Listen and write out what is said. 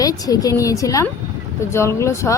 ছেঁকে নিয়েছিলাম, তো জলগুলো সব।